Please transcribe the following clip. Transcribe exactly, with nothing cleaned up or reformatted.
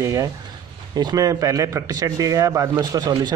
दिया गया है। इसमें पहले प्रैक्टिस सेट दिया गया है, बाद में उसका सॉल्यूशन।